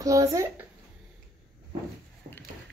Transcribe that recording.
Closet.